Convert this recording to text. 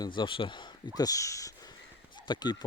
Więc zawsze i też w takiej.